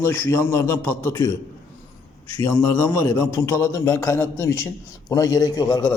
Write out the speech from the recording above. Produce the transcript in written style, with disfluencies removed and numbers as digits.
Şu yanlardan patlatıyor. Şu yanlardan var ya, ben puntaladım, ben kaynattığım için buna gerek yok arkadaşlar.